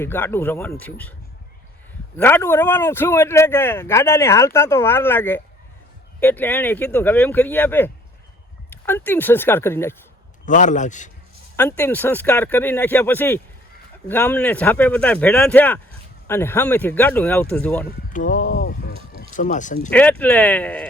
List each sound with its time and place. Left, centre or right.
0.0 s speech: centre
2.1 s speech: centre
10.4 s a man's voice: left
11.5 s speech: centre
18.1 s speech: left
19.9 s speech: centre